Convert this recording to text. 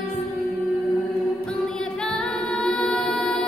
Only a